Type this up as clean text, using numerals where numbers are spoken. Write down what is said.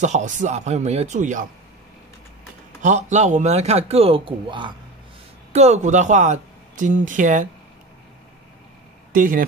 是好事啊，朋友们要注意啊。好，那我们来看个股啊，个股的话，今天跌停的。